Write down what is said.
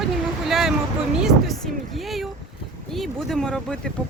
Сьогодні ми гуляємо по місту з сім'єю і будемо робити покупки.